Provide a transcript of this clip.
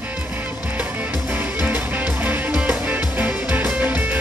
(no speech)